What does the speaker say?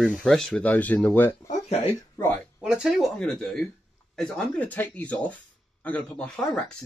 Impressed with those in the wet. Okay, right. Well, I tell you what I'm going to do is I'm going to take these off. I'm going to put my Hyraxes